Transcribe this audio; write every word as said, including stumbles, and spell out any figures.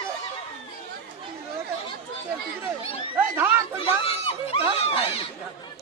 এই ধর, ধর।